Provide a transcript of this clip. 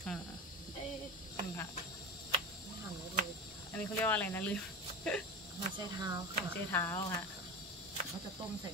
นี่ค่ะ ไม่หั่นไว้เลย อันนี้เขาเรียกว่าอะไรนะลืม หัวไชเท้าค่ะ หัวไชเท้าค่ะ เขาจะต้มใส่